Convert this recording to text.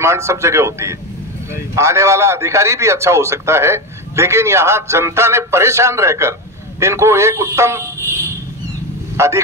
Demand सब जगह होती है, आने वाला अधिकारी भी अच्छा हो सकता है, लेकिन यहाँ जनता ने परेशान रहकर इनको एक उत्तम।